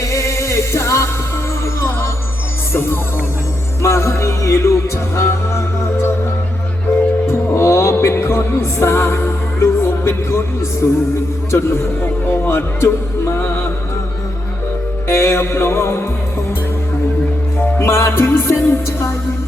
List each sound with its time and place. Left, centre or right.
0.0 s music: left
2.7 s music: left
7.3 s music: left
12.4 s music: left
15.0 s music: left
17.6 s music: left